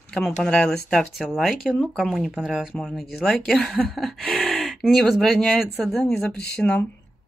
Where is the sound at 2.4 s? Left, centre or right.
Centre.